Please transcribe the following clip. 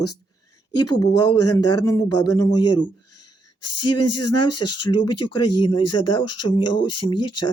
І побував у легендарному Бабиному Яру. Стівен зізнався, що любить Україну, і згадав, що в нього у сім'ї часто.